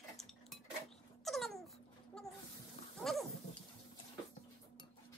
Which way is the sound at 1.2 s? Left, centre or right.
Centre.